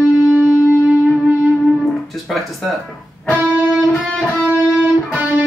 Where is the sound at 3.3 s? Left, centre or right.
Right.